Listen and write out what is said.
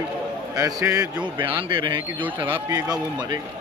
ऐसे जो बयान दे रहे हैं कि जो शराब पिएगा वो मरेगा।